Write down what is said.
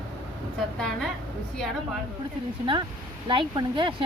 சத்தான ருசியான பால் பிடிச்சிருந்துச்சுன்னா லைக் பண்ணுங்கள்.